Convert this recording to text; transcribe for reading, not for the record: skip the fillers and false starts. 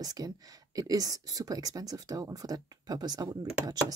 Skin. It is super expensive though, and for that purpose I wouldn't repurchase.